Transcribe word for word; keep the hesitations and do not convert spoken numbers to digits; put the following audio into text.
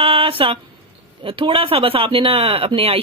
सा थोड़ा सा बस आपने ना अपने आई।